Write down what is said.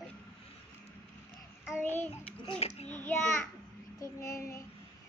Iya.